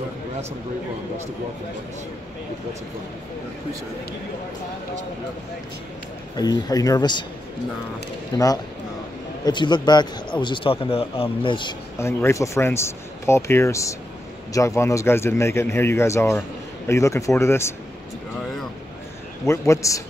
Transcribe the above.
Congrats on a great run. Best of luck with what's in front of you. Yeah, appreciate it. Are you nervous? Nah. You're not? No. If you look back, I was just talking to Mitch. I think Raef LaFrentz, Paul Pierce, Jacque Vaughn, those guys didn't make it, and here you guys are. Are you looking forward to this? I am. What's